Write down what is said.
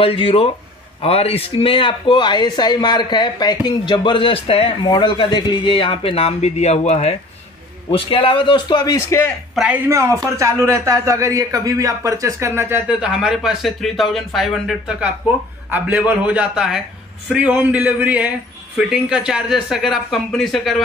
00। और इसमें आपको ISI mark है, पैकिंग ज़बरदस्त है, मॉडल का देख लीजिए, यहाँ पे नाम भी दिया हुआ है। उसके अलावा दोस्तों अभी इसके प्राइस में ऑफर चालू रहता है, तो अगर ये कभी भी आप परचेस करना चाहते हो तो हमारे पास से 3500 तक आपको अवेलेबल हो जाता है। Free home delivery है। फिटिंग का चार्जेस अगर आप कंपनी से करवा।